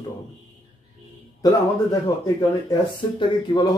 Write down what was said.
হবে। তাহলে আমাদের দেখো, এই কারণে এস সেটটাকে কি বলা?